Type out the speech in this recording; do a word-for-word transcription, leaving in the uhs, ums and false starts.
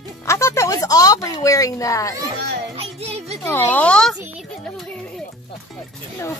I thought that was Aubrey wearing that. I did, but then Aww. I gave it to Ethan to wear it. No.